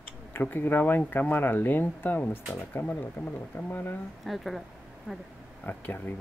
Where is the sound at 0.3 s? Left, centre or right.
Left.